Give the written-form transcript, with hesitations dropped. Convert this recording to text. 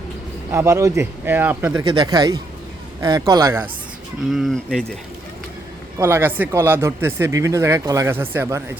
আবার ওই যে আপনাদেরকে দেখাই কলা গাছ। এই যে কলা গাছে কলা ধরতেছে, বিভিন্ন জায়গায় কলা গাছ আছে। আবার এই।